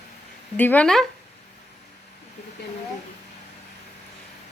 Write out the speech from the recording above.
দিবা না? কেন দিব?